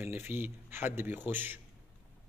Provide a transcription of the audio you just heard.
ان في حد بيخش.